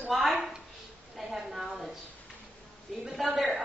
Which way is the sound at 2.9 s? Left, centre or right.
Centre.